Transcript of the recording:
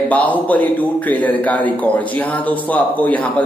Baahubali 2 trailer का record. जी हाँ दोस्तों, आपको यहाँ पर